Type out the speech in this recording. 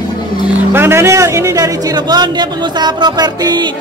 Bang Daniel ini dari Cirebon, dia pengusaha properti.